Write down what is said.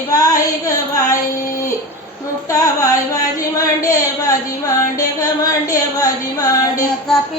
बाई ग बाई, मुक्ताबाई बाजी मांडे, बाजी मांडे ग मांडे, बाजी मांडे. सोन्याचा.